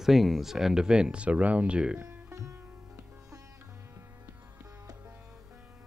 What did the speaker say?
Things and events around you.